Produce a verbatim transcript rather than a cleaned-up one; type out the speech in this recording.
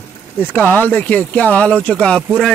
इसका हाल देखिए क्या हाल हो चुका है पूरा।